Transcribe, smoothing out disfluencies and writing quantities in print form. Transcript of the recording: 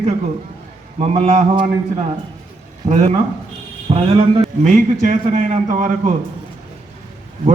మమ్మల్ని ఆహ్వానించిన ప్రజలందరూ మీకు చేతనైనంత వరకు.